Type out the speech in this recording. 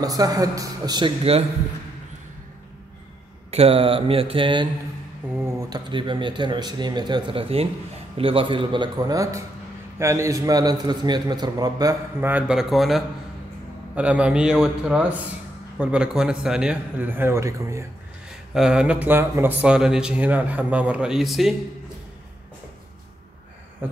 مساحة الشقة ك200 وتقريبا 220 230، بالإضافة إلى البلكونات، يعني إجمالا 300 متر مربع مع البلكونة الأمامية والتراس والبلكونة الثانية اللي الحين أوريكم إياها. نطلع من الصالة نيجي هنا الحمام الرئيسي.